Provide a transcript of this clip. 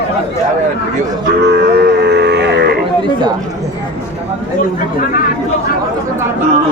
Video.